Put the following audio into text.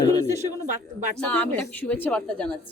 উদ্দেশ্যে কোনো বার্তা? না, আমি তাকে শুভেচ্ছা বার্তা জানাচ্ছি।